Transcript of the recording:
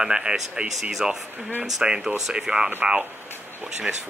Turn their ACs off and stay indoors. So if you're out and about watching this for